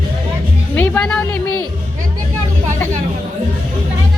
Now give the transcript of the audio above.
मी बनवली मी.